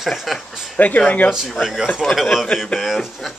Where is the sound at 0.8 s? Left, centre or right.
Left.